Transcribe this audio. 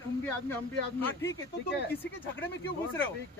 तुम भी आदमी, हम भी आदमी। हाँ, ठीक है, तो तुम किसी के झगड़े में क्यों घुस रहे हो?